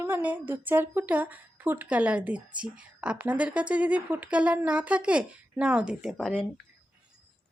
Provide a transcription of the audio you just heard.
মানে 2-4 ফোঁটা food colour দিচ্ছি। আপনাদের কাছে যদি ফুড কালার না থাকে নাও দিতে পারেন।